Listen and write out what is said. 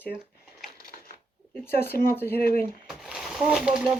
І ця 17 гривень фарба для.